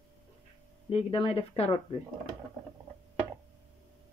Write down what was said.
Léegi damay def carotte bi.